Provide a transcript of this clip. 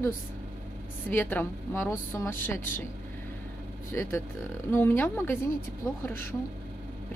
С ветром, мороз сумасшедший. Но у меня в магазине тепло, хорошо.